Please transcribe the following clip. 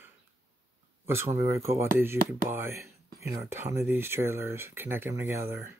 What's going to be really cool about these, you could buy, you know, a ton of these trailers, connect them together.